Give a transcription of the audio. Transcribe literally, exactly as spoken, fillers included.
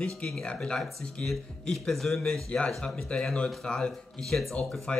Nicht gegen R B Leipzig geht. Ich persönlich, ja, ich halte mich da eher neutral. Ich hätte es auch gefeiert.